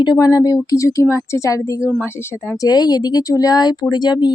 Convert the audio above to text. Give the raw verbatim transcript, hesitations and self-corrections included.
Video বানাবে, উকি ঝুঁকি মারছে চারিদিকে ওর মাসির সাথে। আমি বলছি, এই এদিকে চলে আয়, পড়ে যাবি।